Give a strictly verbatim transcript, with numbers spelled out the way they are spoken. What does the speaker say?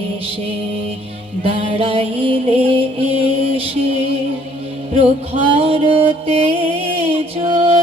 এসে দাঁড়াইলে এসে প্রখর তেজ।